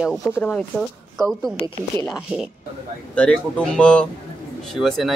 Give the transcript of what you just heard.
या उपक्रमाचं कौतुक देखील केलं आहे. तरे कुटुंब शिवसेना.